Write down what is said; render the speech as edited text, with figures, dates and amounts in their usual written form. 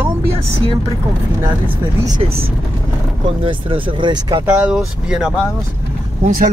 Colombia siempre con finales felices, con nuestros rescatados bien amados. Un saludo.